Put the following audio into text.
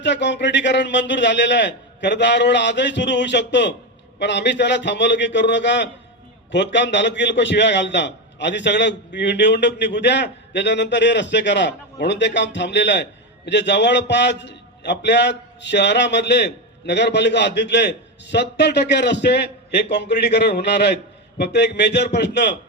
कॉन्क्रिटीकरण मंजूर झालेलं आहे. खरं तर हा रोड आजही सुरू होऊ शकतो, पण आम्हीच त्याला थांबवलं की करू नका, खोदकाम झालं की लोक शिव्या घालता, आधी सगळं निवडणूक निघू द्या, त्याच्यानंतर हे रस्ते करा, म्हणून ते काम थांबलेलं आहे. म्हणजे जवळपास आपल्या शहरामधले नगरपालिका हद्दीतले 70% रस्ते हे कॉन्क्रिटीकरण होणार आहेत. फक्त एक मेजर प्रश्न.